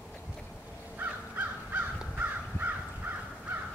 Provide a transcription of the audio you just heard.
(no speech)